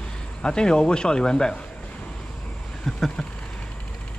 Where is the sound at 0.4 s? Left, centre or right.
Centre.